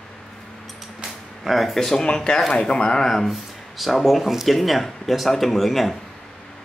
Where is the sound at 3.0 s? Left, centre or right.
Centre.